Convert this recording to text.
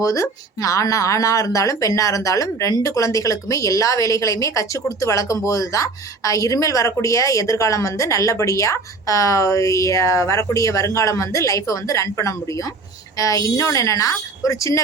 போது ஆணாக இருந்தாலும் பெண்ணாக இருந்தாலும் ரெண்டு குழந்தைகளுக்குமே எல்லா வேலைகளையுமே கற்றுக் கொடுத்து வளர்க்கும் போது தான் இனிமேல் வரக்கூடிய எதிர்காலம் வந்து நல்லபடியாக வரக்கூடிய வருங்காலம் வந்து லைஃப்பை வந்து ரன் பண்ண முடியும். இன்னொன்று என்னென்னா, ஒரு சின்ன.